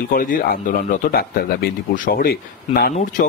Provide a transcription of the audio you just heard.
কলেজের আন্দোলনরত ডাক্তাররা। মেদিনীপুর শহরে নানুর চক।